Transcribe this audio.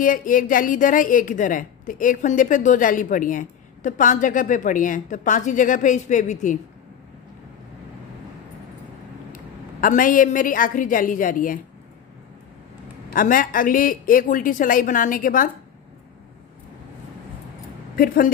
ये एक जाली इधर है, एक इधर है, तो एक फंदे पे दो जाली पड़ी हैं, तो 5 जगह पे पड़ी हैं, तो 5 ही जगह पे इस पे भी थी। अब मैं ये मेरी आखिरी जाली जा रही है। अब मैं अगली एक उल्टी सिलाई बनाने के बाद फिर फंदे।